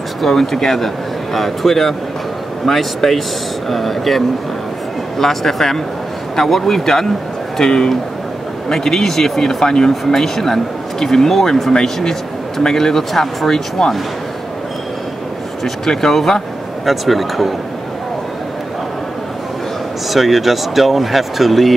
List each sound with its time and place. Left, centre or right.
0.2 s speech: centre
5.2 s a man's voice: centre
11.7 s speech: centre
16.1 s speech: centre
16.8 s speech: centre
20.1 s speech: centre